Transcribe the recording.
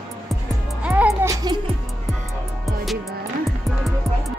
Ah, o, diba?